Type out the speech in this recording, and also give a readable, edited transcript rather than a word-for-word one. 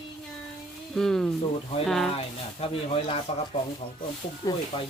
สูตรหอยลายเนี่ยถ้ามีหอยลายปลากระป๋องของปุ้มปุ้ยไป